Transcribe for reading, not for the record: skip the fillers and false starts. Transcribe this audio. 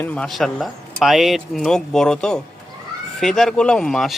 মাশাল্লাহ, পায়ের নখ বড় তো, ফেদারগুলো।